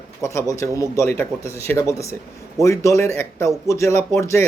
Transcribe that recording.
কথা বলছেন, অমুক দল এটা করতেছে সেটা বলতেছে, ওই দলের একটা উপজেলা পর্যায়ে।